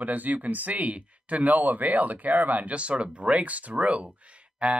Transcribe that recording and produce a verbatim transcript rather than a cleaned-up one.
But as you can see, to no avail, the caravan just sort of breaks through.